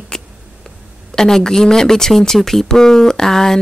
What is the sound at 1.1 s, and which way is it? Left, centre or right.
Speech, centre.